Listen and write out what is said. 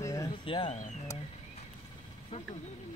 رښتیا؟